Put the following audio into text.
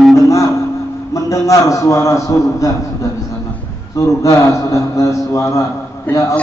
Mendengar suara surga sudah di sana. Surga sudah bersuara, ya.